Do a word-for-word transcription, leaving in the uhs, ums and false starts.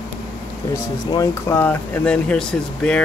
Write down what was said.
Here's his loincloth, and then here's his bear.